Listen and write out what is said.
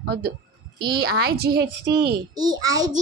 వద్దు. EIGHT. EIG.